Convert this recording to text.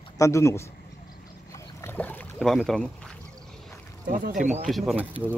ताण देऊ नकोस. हे बघा मित्रांनो, मोठी मोठी सुपर्ण आहे जवळजवळ.